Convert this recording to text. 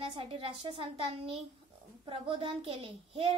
राष्ट्रसंतांनी प्रबोधन केले. हे.